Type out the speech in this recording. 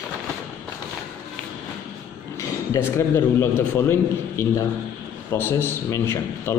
Describe the role of the following in the process mentioned.